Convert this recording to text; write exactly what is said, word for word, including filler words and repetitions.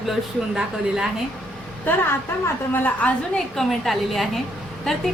Blouse शिवून दाखवलेला आहे. तर आता मात्र मला अजून एक कमेंट आलेली आहे, तर ती.